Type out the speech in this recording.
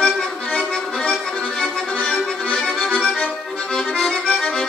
(no speech)